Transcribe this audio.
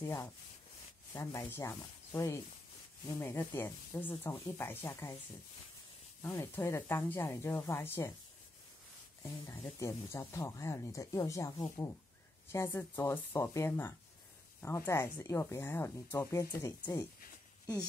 要300下嘛，所以你每个点就是从100下开始，然后你推的当下，你就会发现，哎，哪个点比较痛？还有你的右下腹部，现在是左边嘛，然后再来是右边，还有你左边这里腋。